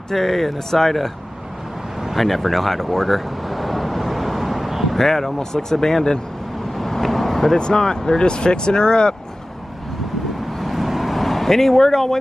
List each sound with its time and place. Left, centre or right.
0.1 s speech: centre
2.1 s a sound: centre
4.9 s speech: centre
6.7 s vehicle: centre
7.5 s speech: left
7.8 s speech: centre
8.2 s speech: left
10.6 s vehicle: centre